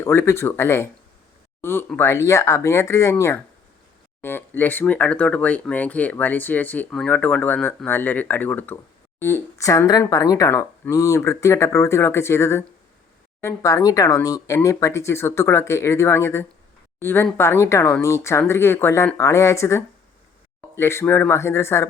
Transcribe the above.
ഒളിപ്പിച്ചു അല്ലേ? നീ വലിയ അഭിനേത്രി തന്നെയാ. പിന്നെ ലക്ഷ്മി അടുത്തോട്ട് പോയി മേഘയെ വലിച്ചിഴച്ച് മുന്നോട്ട് കൊണ്ടുവന്ന് നല്ലൊരു അടി കൊടുത്തു. ഈ ചന്ദ്രൻ പറഞ്ഞിട്ടാണോ നീ ഈ വൃത്തികെട്ട പ്രവൃത്തികളൊക്കെ ചെയ്തത്? ഇവൻ പറഞ്ഞിട്ടാണോ നീ എന്നെ പറ്റിച്ച് സ്വത്തുക്കളൊക്കെ എഴുതി വാങ്ങിയത്? ഇവൻ പറഞ്ഞിട്ടാണോ നീ ചന്ദ്രികയെ കൊല്ലാൻ ആളെ അയച്ചത്? ലക്ഷ്മിയോട് മഹേന്ദ്ര സാർ.